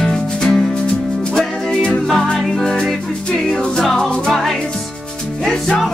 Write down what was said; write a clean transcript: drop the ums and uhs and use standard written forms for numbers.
Whether you mind, but if it feels alright, it's alright.